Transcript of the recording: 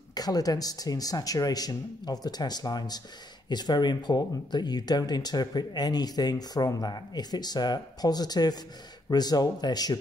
Colour density and saturation of the test lines is very important that you don't interpret anything from that. If it's a positive result, there should